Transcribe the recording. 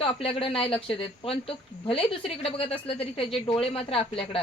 तो आपल्याकडे नाही लक्ष देत, पण तो भले दुसरीकडे बघत असला तरी त्याचे डोळे मात्र आपल्याकडे.